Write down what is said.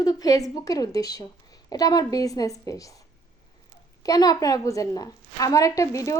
শুধু ফেসবুকের উদ্দেশ্য, এটা আমার বিজনেস পেজ। কেন আপনারা বুঝেন না? আমার একটা ভিডিও।